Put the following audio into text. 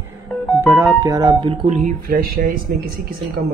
बड़ा प्यारा, बिल्कुल ही फ्रेश है, इसमें किसी किस्म का।